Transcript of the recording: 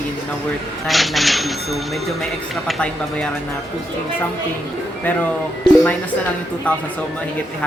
Na worth 990. So medyo may extra pa tayong babayaran na 2K something. Pero minus na lang yung 2,000. So mahigit.